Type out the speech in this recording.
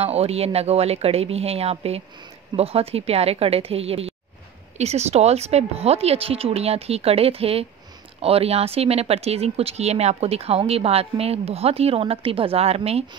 और ये नगों वाले कड़े भी हैं यहाँ पे, बहुत ही प्यारे कड़े थे ये। इस स्टॉल्स पे बहुत ही अच्छी चूड़ियाँ थी, कड़े थे और यहाँ से ही मैंने परचेजिंग कुछ की है, मैं आपको दिखाऊंगी बाद में। बहुत ही रौनक थी बाज़ार में।